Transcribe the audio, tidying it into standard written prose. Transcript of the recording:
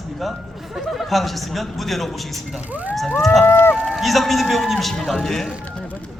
파악하셨으면 무대로 모시겠습니다. 감사합니다. 이성민 배우님이십니다. 예.